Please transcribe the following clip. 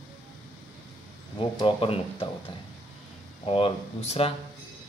वो प्रॉपर नुक्ता होता है। और दूसरा